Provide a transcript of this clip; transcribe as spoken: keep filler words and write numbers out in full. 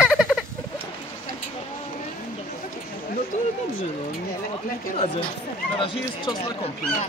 No to dobrze, no nic na to nie poradzę. Na razie jest czas na kąpiel.